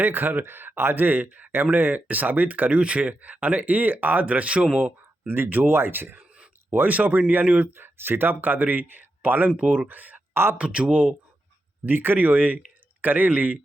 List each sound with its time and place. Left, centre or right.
0.0 s speech: right
4.8 s speech: right
6.9 s speech: right
7.8 s speech: right
10.6 s speech: right
11.9 s speech: right